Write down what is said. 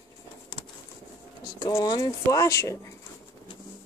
Just go on and flash it.